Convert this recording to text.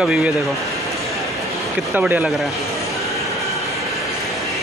View है देखो कितना बढ़िया लग रहा है।